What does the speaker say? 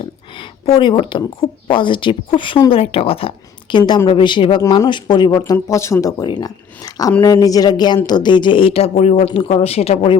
পরিবর্তন খুব পজিটিভ, খুব সুন্দর একটা কথা, কিন্তু আমরা বেশিরভাগ মানুষ পরিবর্তন পছন্দ করি না। আমরা নিজেরা জ্ঞান তো দিই যে এইটা পরিবর্তন করো, সেটা।